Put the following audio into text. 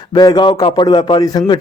बेळगाव कापड व्यापारी संघटना.